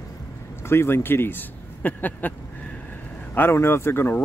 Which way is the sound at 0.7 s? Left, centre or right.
Left.